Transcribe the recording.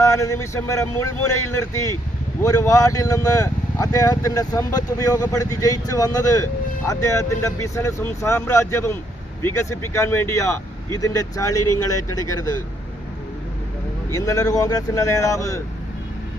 നിമിഷം വരെ മുൾമുനയിൽ നിർത്തി ഒരു വാർഡിൽ നിന്ന് അദ്ദേഹത്തിന്റെ സമ്പത്ത് ഉപയോഗപ്പെടുത്തി ജയിച്ചു വന്നത് അദ്ദേഹത്തിന്റെ ബിസിനസ്സും സാമ്രാജ്യവും വികസിപ്പിക്കാൻ വേണ്ടിയാ. ഇതിന്റെ ചളി നിങ്ങൾ ഏറ്റെടുക്കരുത്. ഇന്നലെ ഒരു കോൺഗ്രസിന്റെ നേതാവ്.